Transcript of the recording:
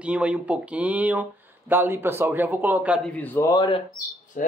Aí um pouquinho. Dali, pessoal, já vou colocar a divisória, certo?